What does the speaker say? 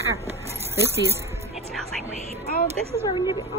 Oopsies. It smells like weed. Oh, this is where we need to be.